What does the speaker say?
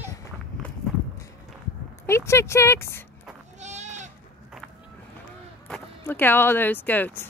Hey, chick chicks! Look at all those goats.